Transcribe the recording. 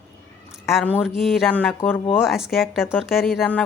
আর মুরগি রান্না করব। আজকে একটা তরকারি রান্না।